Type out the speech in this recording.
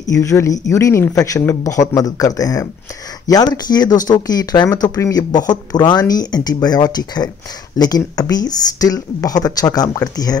Usually urine infection में बहुत मदद करते हैं। याद रखिए दोस्तों कि ट्राइमेथोप्रिम ये बहुत पुरानी एंटीबायोटिक है, लेकिन अभी स्टिल बहुत अच्छा काम करती है।